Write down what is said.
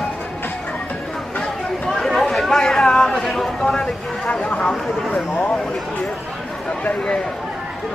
你攞嚟批啦，咪使攞咁多啦！你叫差人校你過嚟攞，我哋啲嘢實際嘅。